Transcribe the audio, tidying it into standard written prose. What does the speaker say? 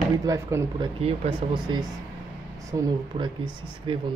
O vídeo vai ficando por aqui. Eu peço a vocês que são novos por aqui, se inscrevam.